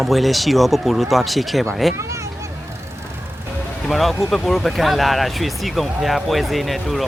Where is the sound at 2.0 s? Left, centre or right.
Right.